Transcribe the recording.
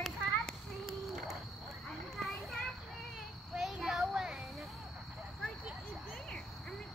Catch me. Where you going? Going to eat dinner.